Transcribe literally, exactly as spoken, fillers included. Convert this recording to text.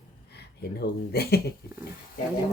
เห็นหงเด้ เห็น